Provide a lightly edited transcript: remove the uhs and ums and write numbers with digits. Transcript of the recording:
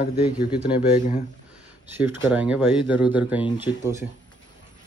देखियो कितने बैग हैं, शिफ्ट कराएंगे भाई इधर उधर कहीं इन चित्तों से।